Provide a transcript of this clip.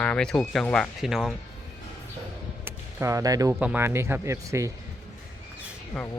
มาไม่ถูกจังหวะพี่น้อง ก็ได้ดูประมาณนี้ครับ FC เอา